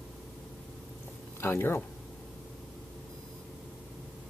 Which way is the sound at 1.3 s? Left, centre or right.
Left.